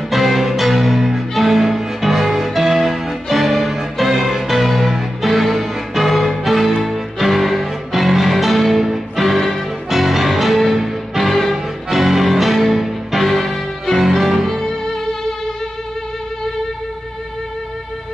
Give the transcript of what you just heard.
(no speech)